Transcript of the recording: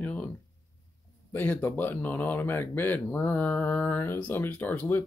They hit the button on automatic bed and somebody starts